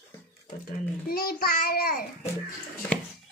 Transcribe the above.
पता नहीं। नहीं, पार्लर।